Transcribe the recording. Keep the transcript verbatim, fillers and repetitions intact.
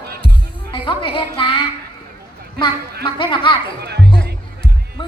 ให้เขาไปเฮ็ดนะ มักมักเพชรภาติ มึง